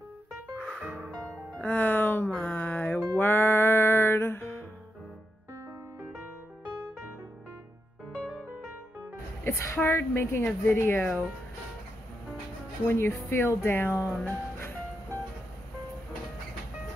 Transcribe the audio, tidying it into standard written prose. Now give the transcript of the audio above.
Oh my word. It's hard making a video when you feel down.